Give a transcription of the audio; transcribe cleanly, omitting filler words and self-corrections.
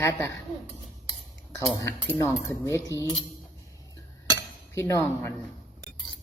แต่เข้าหาพี่น้องขึ้นเวที พี่น้องมัน